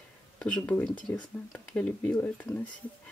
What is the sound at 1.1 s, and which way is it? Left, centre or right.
Speech, left.